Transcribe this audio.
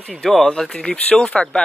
Hij dood, want hij liep zo vaak.